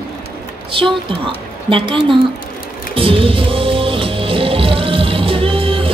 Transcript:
ショート中野。